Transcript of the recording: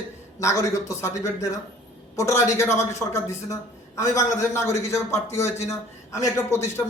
নাগরিকত্ব সার্টিফিকেট দেয় না? Voter ID card আমাকে সরকার দিছে না? আমি বাংলাদেশের নাগরিক হিসেবে প্রার্থী হয়েছি না? আমি একটা প্রতিষ্ঠান।